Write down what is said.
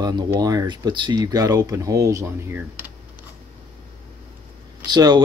On the wires, but see, you've got open holes on here. So